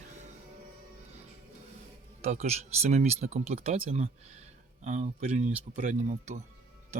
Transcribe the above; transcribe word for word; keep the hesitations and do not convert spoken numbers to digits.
Також семимісна комплектація на, в порівнянні з попереднім авто.